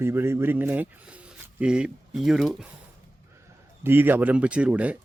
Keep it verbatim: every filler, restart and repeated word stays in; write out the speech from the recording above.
ഇവർ ഇവരിങ്ങനെ ഈ ഈയൊരു രീതി അവലംബിച്ചതിലൂടെ.